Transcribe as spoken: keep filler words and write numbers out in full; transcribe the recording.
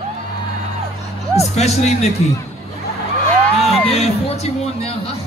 Especially Nicky. And uh, forty-one now, huh?